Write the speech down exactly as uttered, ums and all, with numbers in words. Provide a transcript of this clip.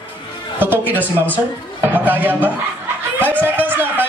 Tutuki daw si ma'am, sir. Makaya ba? Five seconds lang. Five.